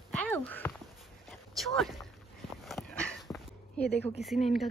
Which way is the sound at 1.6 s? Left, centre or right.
Centre.